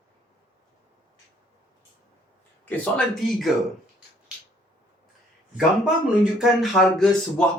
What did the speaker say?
Okey, soalan 3. Gambar menunjukkan harga sebuah